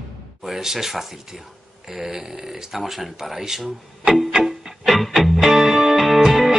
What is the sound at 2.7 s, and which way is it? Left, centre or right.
Speech, centre.